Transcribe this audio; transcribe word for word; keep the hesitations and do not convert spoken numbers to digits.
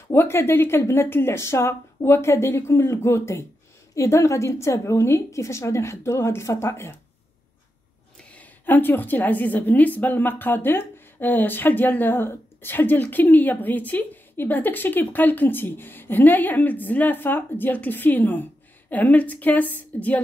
وكذلك البنات العشاء، وكذلك من ال goûter. إذا غادي نتابعوني كيفاش غادي نحضروا هاد الفطائر. انت أختي العزيزة، بالنسبة للمقادير آه، شحال ديال شحال ديال الكمية بغيتي، يبقى داكشي كيبقى لك انت. هنايا عملت زلافه ديال الفينو، عملت كاس ديال.